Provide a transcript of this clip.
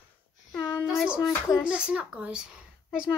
That's what's called messing up, guys. Where's my